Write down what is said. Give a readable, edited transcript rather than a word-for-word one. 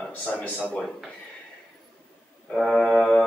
Сами собой.